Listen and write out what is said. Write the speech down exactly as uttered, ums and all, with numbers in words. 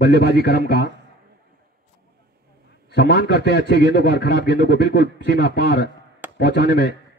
बल्लेबाजी क्रम का सम्मान करते हैं अच्छे गेंदों को और खराब गेंदों को बिल्कुल सीमा पार पहुंचाने में।